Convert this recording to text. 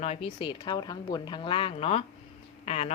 อยพิเศษเข้าทั้งบนทั้งล่างเนาะ